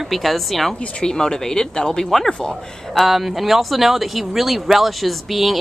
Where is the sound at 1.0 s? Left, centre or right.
Centre.